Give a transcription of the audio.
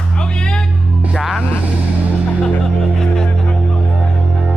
เอาอีก ยัง